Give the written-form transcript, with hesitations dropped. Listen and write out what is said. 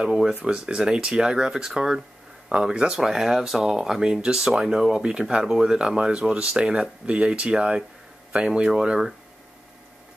With is an ATI graphics card, because that's what I have. So I mean, just so I know I'll be compatible with it, I might as well just stay in the ATI family or whatever.